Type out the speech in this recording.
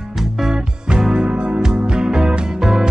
(no speech)